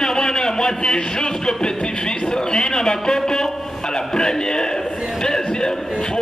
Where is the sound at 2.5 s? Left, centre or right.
Centre.